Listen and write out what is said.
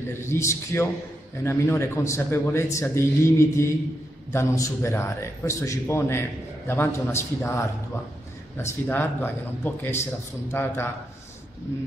Rischio e una minore consapevolezza dei limiti da non superare. Questo ci pone davanti a una sfida ardua che non può che essere affrontata.